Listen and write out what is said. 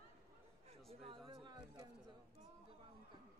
Just wait until end of the round. The round.